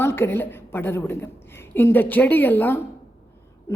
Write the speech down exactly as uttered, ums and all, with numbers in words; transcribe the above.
பால்கனியில் படர விடுங்க. இந்த செடியெல்லாம்.